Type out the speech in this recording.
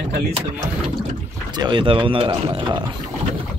Calizo, hermano. Sí, hoy estaba una gran manejada.